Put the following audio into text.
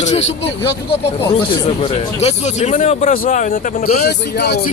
Хочу, чтобы, ну, я туда попал. Руки Зачем? Забери. Дай сюда телефон. Ти Мене ображав, на тебе напишу Дай сюда. Заяву.